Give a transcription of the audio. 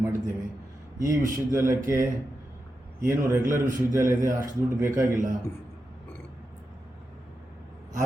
ಮಾಡಿದ್ದೇವೆ. ಈ ವಿಶ್ವವಿದ್ಯಾಲಯಕ್ಕೆ ಏನು ರೆಗ್ಯುಲರ್ ವಿಶ್ವವಿದ್ಯಾಲಯ ಇದೆ, ಅಷ್ಟು ದುಡ್ಡು ಬೇಕಾಗಿಲ್ಲ.